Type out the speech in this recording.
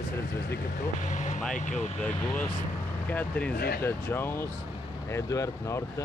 Сред звезди като Майкъл Дъглас, Катрин Зита Джонс, Едуард Нортън.